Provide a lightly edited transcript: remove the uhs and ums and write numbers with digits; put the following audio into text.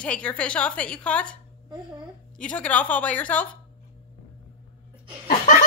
Take your fish off that you caught? Mm-hmm. You took it off all by yourself?